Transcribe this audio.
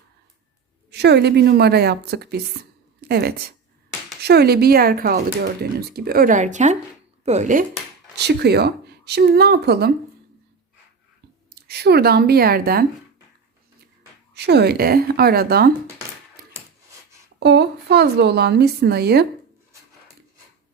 Şöyle bir numara yaptık biz. Evet. Şöyle bir yer kaldı gördüğünüz gibi, örerken böyle çıkıyor. Şimdi ne yapalım? Şuradan bir yerden şöyle aradan o fazla olan misinayı.